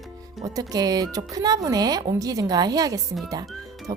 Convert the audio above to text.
어떻게 좀 큰 화분에 옮기든가 해야겠습니다. 더